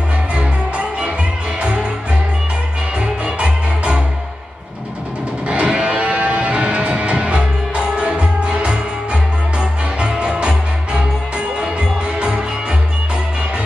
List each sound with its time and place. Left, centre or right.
0.3 s music: right
3.0 s music: right
5.5 s music: right